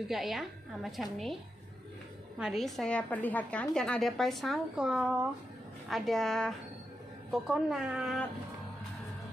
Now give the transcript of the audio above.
Juga ya, nah, macam ni. Mari saya perlihatkan. Dan ada pai sangko, ada coconut.